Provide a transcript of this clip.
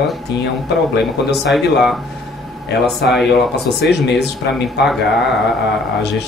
Tinha um problema. Quando eu saí de lá, ela saiu, ela passou 6 meses para me pagar a gestão.